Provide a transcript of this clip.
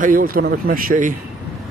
حقيقي قلت وأنا بتمشى إيه.